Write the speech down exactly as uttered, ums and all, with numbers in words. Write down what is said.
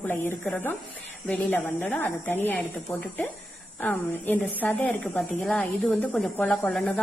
இருக்கிறதும் வெளியில வந்துடும். அதை தனியாக எடுத்து போட்டுட்டு, இந்த சதை இருக்கு பார்த்தீங்களா, இது வந்து கொஞ்சம் கொல கொலன்னு தான்.